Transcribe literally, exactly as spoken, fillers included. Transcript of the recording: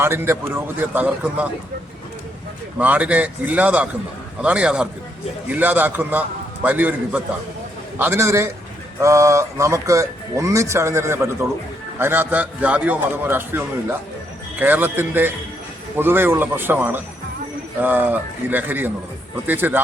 നാടിന്റെ പുരോഗതിയെ തകർക്കുന്ന, നാടിനെ ഇല്ലാതാക്കുന്ന, അതാണ് യാഥാർത്ഥ്യം, ഇല്ലാതാക്കുന്ന വലിയൊരു വിപത്താണ്. അതിനെതിരെ ആ, നമുക്ക് ഒന്നിച്ചണിനിരന്നേ പറ്റത്തുള്ളൂ. അതിനകത്ത് ജാതിയോ മതമോ രാഷ്ട്രീയമോ ഒന്നുമില്ല. കേരളത്തിന്റെ പൊതുവെയുള്ള പ്രശ്നമാണ് ആ, ഈ ലഹരി എന്നുള്ളത്. പ്രത്യേകിച്ച്.